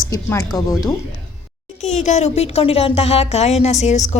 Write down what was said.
Skip ಮಾಡ್ಕೋಬೋದು. ಅದಕ್ಕೆ ಈಗ ರುಬ್ಬಿಟ್ಕೊಂಡಿರೋಂತಹ ಕಾಯನ್ನು ಸೇರಿಸ್ಕೊಂಡು.